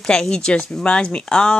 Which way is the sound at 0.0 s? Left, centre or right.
Centre.